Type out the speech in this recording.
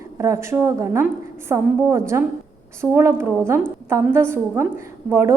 ரக்ஷோகணம், சம்போஜம், சூலப்ரோதம், தந்தசூகம், வடோ.